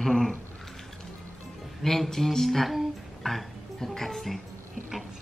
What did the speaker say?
レンチンしたパン復活です。復活。